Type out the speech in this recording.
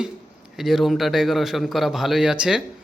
এই যে রুমটা ডেকোরেশন করা ভালোই আছে।